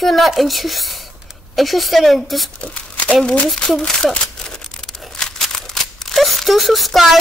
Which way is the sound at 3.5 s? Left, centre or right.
Centre.